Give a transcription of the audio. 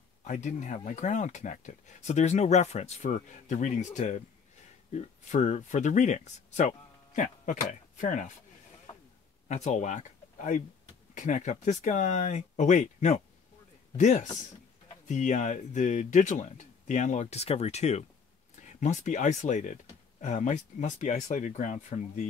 I didn't have my ground connected. So there's no reference for the readings to for the readings. So yeah, okay, fair enough. That's all whack. I connect up this guy. Oh wait, no. This, the Digilent, the Analog Discovery 2, must be isolated. Must be isolated ground from the